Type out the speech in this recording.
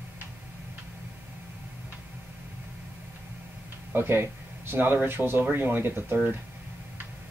Okay, so now the ritual's over, you want to get the third.